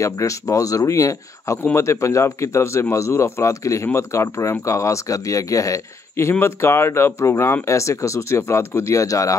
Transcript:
Updates बहुत ज़रूरी हैं। हुकूमत पंजाब की तरफ से मज़दूर अफराद के लिए हिम्मत कार्ड प्रोग्राम का आगाज़ कर दिया गया है। ये हिम्मत कार्ड प्रोग्राम ऐसे खसूसी अफराद को दिया जा रहा।